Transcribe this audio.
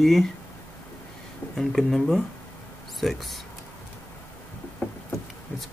And pin number 6. Let's